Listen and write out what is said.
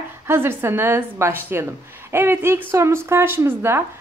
Hazırsanız başlayalım. Evet, ilk sorumuz karşımızda.